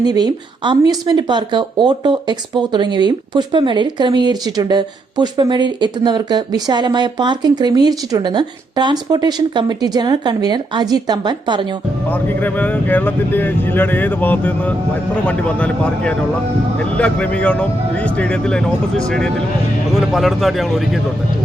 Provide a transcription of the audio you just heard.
എന്നിവയും amusement park, auto expo തുടങ്ങിയവയും പുഷ്പമേളയിൽ ക്രമീകരിച്ചിട്ടുണ്ട്. പുഷ്പമേളയിൽ എത്തുന്നവർക്ക് വിശാലമായ parking ക്രമീകരിച്ചിട്ടുണ്ടെന്ന് transportation committee general convener Aji Thampan പറഞ്ഞു. പാർക്കിംഗ് ക്രമീകരണം കേരളത്തിന്റെ ജില്ലയുടെ ഏത് ഭാഗത്ത് നിന്ന് എത്ര വണ്ടി വന്നാലും പാർക്ക് ചെയ്യാനുള്ള എല്ലാ ക്രമീകരണവും ഈ സ്റ്റേഡിയത്തിലും അതിന് ഓപ്പോസിറ്റ് സ്റ്റേഡിയത്തിലും അതുപോലെ പലയിടത്തായിട്ട് ഞങ്ങൾ ഒരുക്കിയിട്ടുണ്ട്.